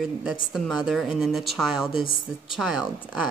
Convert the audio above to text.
That's the mother, and then the child is the child.